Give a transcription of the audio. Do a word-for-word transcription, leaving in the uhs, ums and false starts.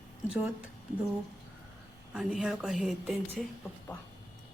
ज्योत, धूप आणि ह्या काही आहेत त्यांचे पप्पा.